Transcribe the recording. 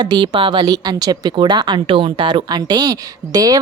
దీపావళి అని చెప్పి కూడా అంటూ ఉంటారు. అంటే